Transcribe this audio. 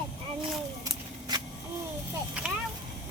อันหนึ่ง อันหนึ่งเสร็จแล้ว